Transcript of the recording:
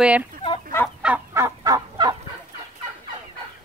Ver.